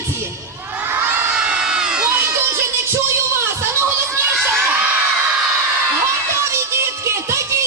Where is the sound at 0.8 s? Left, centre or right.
Right.